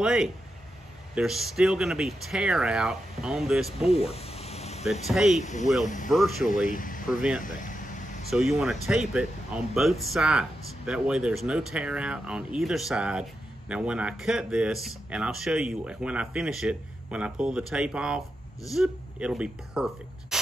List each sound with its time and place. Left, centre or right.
0.0 s speech: centre
3.9 s a sound: centre
5.0 s speech: centre
5.4 s speech: left
6.0 s speech: centre
6.4 s speech: left
7.1 s speech: centre
7.4 s a sound: left
8.3 s speech: centre